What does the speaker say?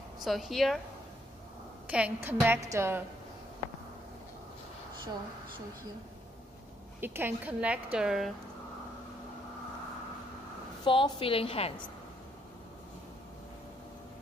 So here can connect the show here. It can connect the four filling hands.